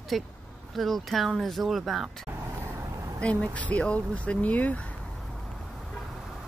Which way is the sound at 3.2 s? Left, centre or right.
Centre.